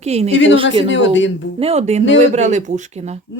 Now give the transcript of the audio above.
Покійний І він у нас і не Пушкін був. один був. Не один, вибрали Не один. Пушкіна.